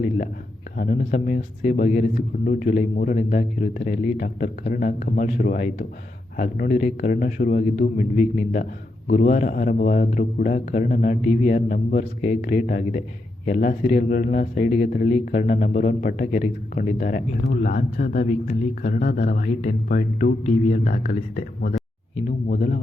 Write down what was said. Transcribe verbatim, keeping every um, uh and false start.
ಇಲ್ಲ. ಕಾನೂನು ಸಮಸ್ಯೆ ಬಗೆಹರಿಸಿಕೊಂಡು ಜುಲೈ ಮೂರರಿಂದ ಕಿರುತೆರೆಯಲ್ಲಿ ಡಾಕ್ಟರ್ ಕರ್ಣ ಕಮಾಲ್ ಶುರುವಾಯಿತು. ಹಾಗೆ ನೋಡಿದರೆ ಕರ್ಣ ಶುರುವಾಗಿದ್ದು ಮಿಡ್ ವೀಕ್ನಿಂದ. ಗುರುವಾರ ಆರಂಭವಾದರೂ ಕೂಡ ಕರ್ಣನ T we are ನಂಬರ್ಸ್ಗೆ great ಆಗಿದೆ. ಎಲ್ಲ ಸೀರಿಯಲ್ಗಳನ್ನ ಸೈಡಿಗೆ ತಳ್ಳಿ ಕರ್ಣ ನಂಬರ್ ಒನ್ ಪಟ್ಟಕ್ಕೇರಿಸಿಕೊಂಡಿದ್ದಾರೆ. ಇನ್ನು ಲಾಂಚ್ ಆದ ವೀಕ್ನಲ್ಲಿ ಕರ್ಣ ಧಾರಾವಾಹಿ ten point two T V R ದಾಖಲಿಸಿದೆ. ಮೊದಲ ಇನ್ನು ಮೊದಲ.